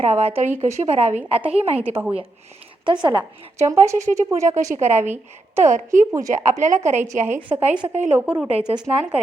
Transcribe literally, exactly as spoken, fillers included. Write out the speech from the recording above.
भरावा, तळी कशी भरावी, आता ही माहिती पाहूया. तर चला, चंपाषष्ठीची पूजा कशी करावी? तर ही पूजा आपल्याला करायची आहे सकाळी सकाळी लवकर उठायचं, स्नान करायचं.